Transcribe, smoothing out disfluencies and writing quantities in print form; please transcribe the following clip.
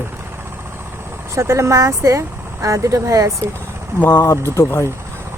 সতালে মা আছে, আর দুটো ভাই আছে। মা আর দুটো ভাই।